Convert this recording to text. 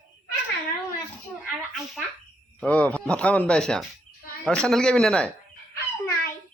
অ, ভাত খাব মন পাইছা? আৰু চেণ্ডেল কিয় পিন্ধা নাই? নাই।